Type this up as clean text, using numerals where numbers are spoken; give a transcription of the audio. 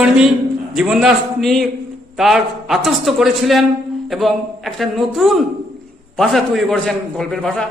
জীবনদাস তার আত্মস্থ করেছিলেন এবং একটা নতুন ভাষা তৈরি করেছেন, গল্পের ভাষা।